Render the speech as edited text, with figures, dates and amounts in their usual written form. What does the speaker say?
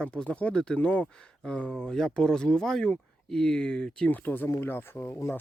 Там познаходити, но я порозливаю, і тим, хто замовляв у нас.